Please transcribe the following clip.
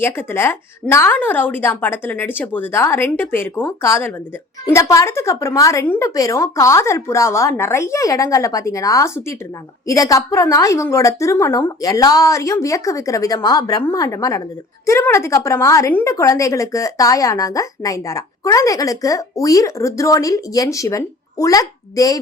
இயக்கத்துல நானும் ரவுடிதான் படத்துல நடிச்ச போதுதான் ரெண்டு பேருக்கும் காதல் வந்தது. இந்த படத்துக்கு அப்புறமா ரெண்டு பேரும் காதல் புறாவா நிறைய இடங்கள்ல பாத்தீங்கன்னா சுத்திட்டு இருந்தாங்க. இதற்கு அப்புறம் தான் இவங்களோட திருமணம் எல்லாரையும் வியக்க வைக்கிற விதமா பிரம்மாண்டமா நடந்தது. திருமணத்துக்கு அப்புறமா ரெண்டு குழந்தைகளுக்கு தாயானாங்க நயன்தாரா. குழந்தைகளுக்கு உயிர் ருத்ரோனில் என் சிவன், உலக் தேவி.